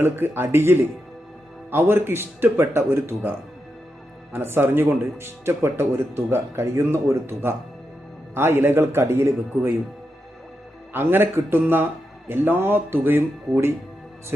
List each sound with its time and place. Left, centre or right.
0.0 s speech: right
10.9 s speech: right